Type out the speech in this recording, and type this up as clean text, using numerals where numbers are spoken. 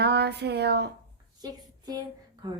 안녕하세요. 16.